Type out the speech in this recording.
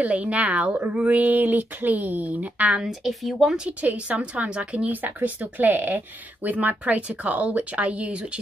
Now really clean, and if you wanted to, sometimes I can use that crystal clear with my Protocol, which I use, which is